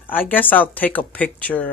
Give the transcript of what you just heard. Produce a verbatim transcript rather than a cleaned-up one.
I guess I'll take a picture.